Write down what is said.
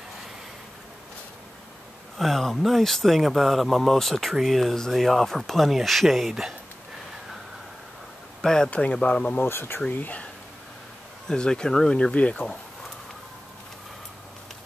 Well, nice thing about a mimosa tree is they offer plenty of shade. Bad thing about a mimosa tree is they can ruin your vehicle.